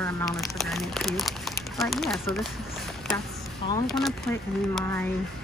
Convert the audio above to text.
Amount of sugar in it too. But yeah, so that's all I'm gonna put in my